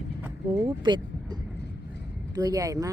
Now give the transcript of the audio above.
โอ้ เป็ด ตัวใหญ่มาก